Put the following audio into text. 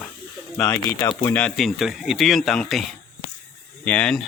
Makikita po natin to. Ito yung tangke. Yan.